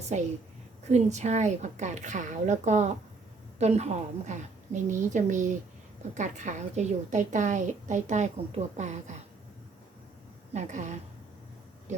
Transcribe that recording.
ใส่ขึ้นช่ายผักกาดขาวแล้วก็ ต้นหอมค่ะ ในนี้จะมีผักกาดขาวจะอยู่ใต้ของตัวปลาค่ะ นะคะ เดี๋ยว